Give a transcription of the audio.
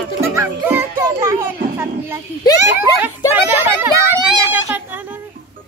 Satu lagi. Jangan, jangan, jangan. Dapat.